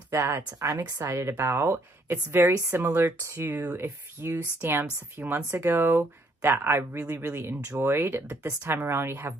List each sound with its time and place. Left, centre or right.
0.1 s speech: right
3.2 s speech: right
3.4 s speech: right